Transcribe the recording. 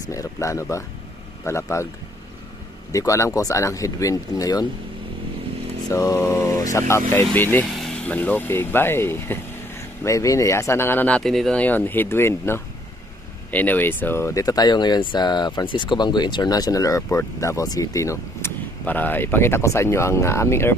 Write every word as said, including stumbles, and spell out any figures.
May eroplano ba? Palapag. Di ko alam kung saan ang headwind ngayon. So, shout out kay Bini Manlupig. Bye! May Bini, asan ang ano natin dito ngayon? Headwind, no? Anyway, so dito tayo ngayon sa Francisco Bangoy International Airport, Davao City, no? Para ipakita ko sa inyo ang uh, aming airport.